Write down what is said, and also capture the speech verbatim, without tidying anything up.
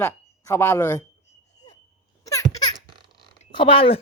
ละเข้าบ้านเลย เข้าบ้านเลย